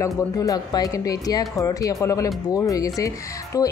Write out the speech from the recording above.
Log বন্ধু log পায়, কিন্তু এতিয়া ঘৰত সি অকলে অকলে ব'ৰ হৈ গৈছে। তো।